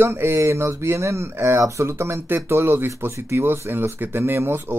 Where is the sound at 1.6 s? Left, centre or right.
Right.